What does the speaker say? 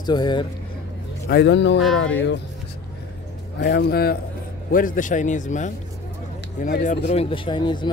To her. I don't know where are you. I am. Where is the Chinese man? You know they are drawing the Chinese man.